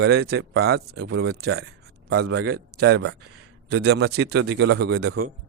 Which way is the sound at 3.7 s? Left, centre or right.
Right.